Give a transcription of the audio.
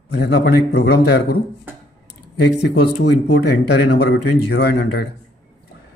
पहिल्यांदा आपण एक प्रोग्राम तयार करू. X equals to input, enter a number between 0 and 100.